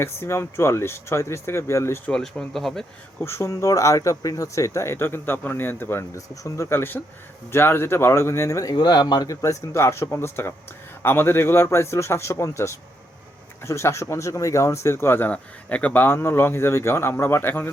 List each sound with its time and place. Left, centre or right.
0.0 s speech: left
2.5 s speech: centre
3.2 s speech: left
6.1 s speech: left
6.7 s speech: left
8.6 s speech: left
9.3 s speech: left
15.3 s speech: left